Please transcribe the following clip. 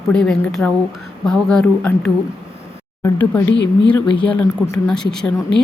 అప్పుడే వెంకట్రావు బావగారు అంటూ అడ్డుపడి మీరు వెయ్యాలనుకుంటున్న శిక్షను నేను.